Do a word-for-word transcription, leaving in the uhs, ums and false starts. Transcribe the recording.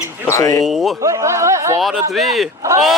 โอ้โห For the three โอ้